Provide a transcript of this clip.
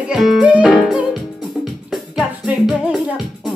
Gotta stay right up.